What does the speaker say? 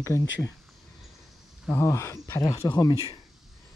跟去，然后排到最后面去。